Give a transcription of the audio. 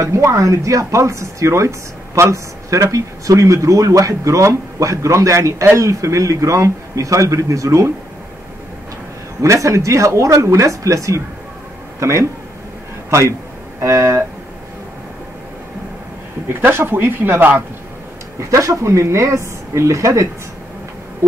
مجموعة هنديها pulse steroids، pulse therapy، Solu-Medrol 1 جرام، 1 جرام ده يعني 1000 مللي جرام methylprednisolone، وناس هنديها oral وناس بلاسيبو. تمام؟ طيب اكتشفوا إيه فيما بعد؟ اكتشفوا ان الناس اللي خدت.